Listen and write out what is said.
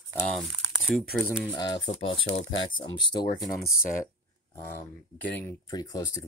Two Prizm football cello packs. I'm still working on the set. Getting pretty close to